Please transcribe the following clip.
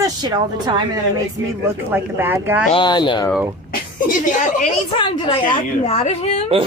That shit all the time, and then it makes me look like the bad guy. I know. At any time did I act mad at him?